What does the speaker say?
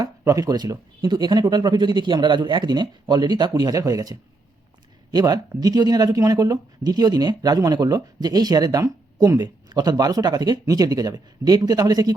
Profit করেছিল। কিন্তু এখানে টোটাল প্রফিট যদি দেখি আমরা রাজুর একদিনে অলরেডি তা 20,000 হয়ে গেছে। এবার দ্বিতীয় দিনে রাজু কি মনে করলো? দ্বিতীয় দিনে রাজু মনে করলো যে এই শেয়ারের দাম কমবে, অর্থাৎ 1200 টাকা থেকে নিচের দিকে যাবে। ডে টুতে তাহলে সে কী